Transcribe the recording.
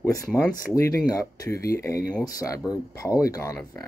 With months leading up to the annual Cyber Polygon event.